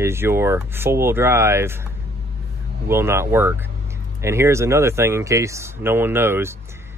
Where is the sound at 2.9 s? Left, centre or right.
Centre.